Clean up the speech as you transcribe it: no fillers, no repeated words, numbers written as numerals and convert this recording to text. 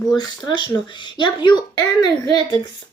Було страшно. Я п'ю енергетик.